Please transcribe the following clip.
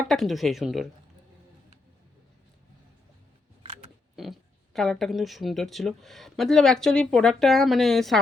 কিন্তু সেই সুন্দর, কালারটা কিন্তু সুন্দর ছিল। মতলব অ্যাকচুয়ালি প্রোডাক্টটা মানে।